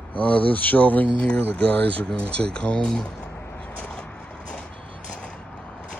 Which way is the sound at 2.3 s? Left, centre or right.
Left.